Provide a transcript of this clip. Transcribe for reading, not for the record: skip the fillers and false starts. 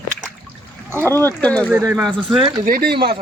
আরো একটা মাছ। এটাই মাছ আছে। এটাই মাছ।